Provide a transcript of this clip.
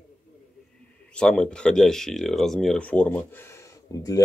Самые подходящие размеры, форма для